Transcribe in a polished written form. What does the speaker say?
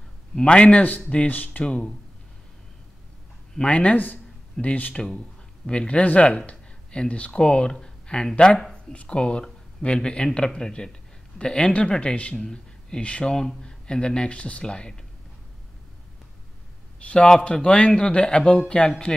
Minus these two will result in the score, and that score will be interpreted. The interpretation is shown in the next slide. So after going through the above calculation,